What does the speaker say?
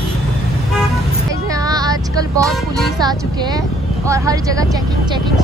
यहाँ आजकल बहुत पुलिस आ चुके हैं और हर जगह चेकिंग चेकिंग।